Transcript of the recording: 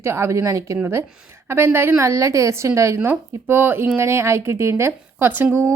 അവൽ നനയ്ക്കുന്നത്. അപ്പോൾ എന്തായാലും നല്ല ടേസ്റ്റ് ഉണ്ടായിരുന്നു. ഇപ്പോൾ ഇങ്ങനെ ആയി കിട്ടിയിട്ടുണ്ട്. കുറച്ചും.